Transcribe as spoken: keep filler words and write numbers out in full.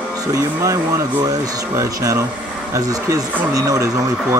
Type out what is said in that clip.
So you might want to go ahead and subscribe to the channel, as his kids only know there's only four.